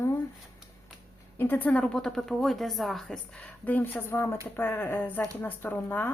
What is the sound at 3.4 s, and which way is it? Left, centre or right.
Speech, left.